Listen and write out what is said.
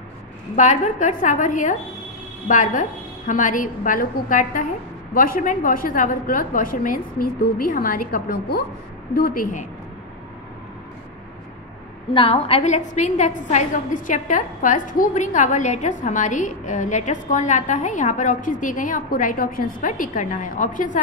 Barber cuts our hair, barber हमारे बालों को काटता है। Washerman washes our cloth, washerman means धोबी हमारे कपड़ों को धोते हैं। Now I will explain the exercise of this chapter. First, who bring our letters, हमारे लेटर्स कौन लाता है? यहाँ पर ऑप्शंस दिए गए हैं, आपको राइट ऑप्शंस पर टिक करना है। ऑप्शंस।